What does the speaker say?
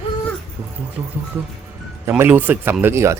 ดูดูดูดูดู ยังไม่รู้สึกสำนึกอีกเหรอ